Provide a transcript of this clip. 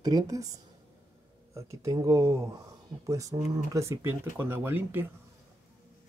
Nutrientes. Aquí tengo pues un recipiente con agua limpia.